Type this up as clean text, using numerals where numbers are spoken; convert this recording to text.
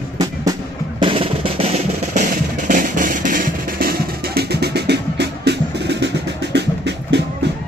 (no speech)